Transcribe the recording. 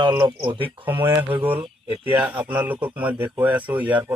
অলপ অধিক সময়ে হৈ গ'ল। এতিয়া আপোনালোকক মই দেখুৱাই আছো ইয়াৰ পৰা।